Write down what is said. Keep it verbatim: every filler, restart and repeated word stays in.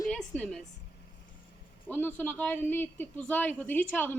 Esnemez. Ondan sonra gayrı ne ettik? Bu zayıfıydı. Hiç aklım.